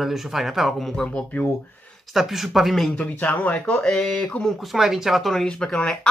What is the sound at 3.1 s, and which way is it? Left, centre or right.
Speech, left.